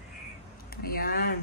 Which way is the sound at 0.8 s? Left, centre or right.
Left.